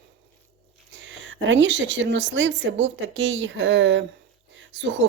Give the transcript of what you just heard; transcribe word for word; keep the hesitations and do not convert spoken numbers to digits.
Раніше чорнослив це був такий е, сухофрукт.